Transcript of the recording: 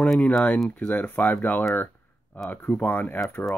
$4.99 because I had a $5 coupon after